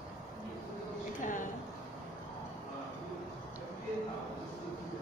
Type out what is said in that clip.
你看。